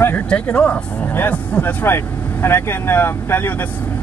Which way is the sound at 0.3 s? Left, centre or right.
Centre.